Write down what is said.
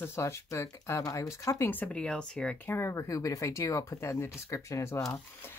The swatchbook. I was copying somebody else here. I can't remember who, but if I do, I'll put that in the description as well.